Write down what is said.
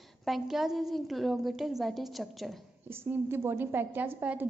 Pancreas is elongated fatty structure. इसमें इनकी body pancreas पाया।